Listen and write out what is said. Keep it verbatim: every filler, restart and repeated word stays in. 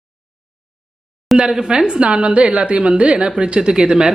இந்த இருக்குது ஃப்ரெண்ட்ஸ், நான் வந்து எல்லாத்தையும் வந்து எனக்கு பிடிச்சதுக்கு ஏற்ற மாதிரி.